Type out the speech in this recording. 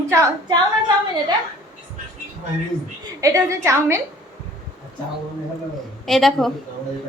চাও না চাউমিন, এটা এটা হচ্ছে চাউমিন। এই দেখো।